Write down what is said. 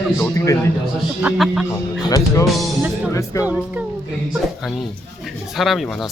이게 어떻게 된 일이야? Let's go. Let's go. 아니, 사람이 많아서.